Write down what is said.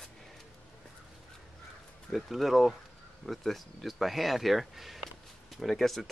With the little, with this just by hand here, when it gets to the